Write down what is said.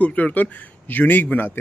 खूबसूरत और यूनिक बनाते हैं।